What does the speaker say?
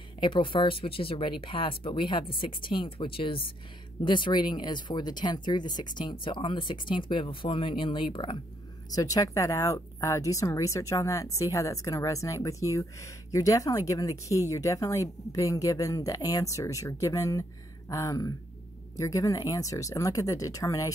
April 1st, which is already passed, but we have the 16th, which is, this reading is for the 10th through the 16th. So on the 16th, we have a full moon in Libra. So check that out. Do some research on that. See how that's going to resonate with you. You're definitely given the key. You're definitely being given the answers. You're given the answers. And look at the determination.